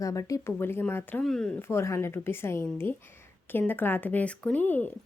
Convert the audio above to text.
కాబట్టి పువ్వులకి మాత్రం 400 రూపీస్ అయ్యింది. కింద క్లాత్ వేసుకుని.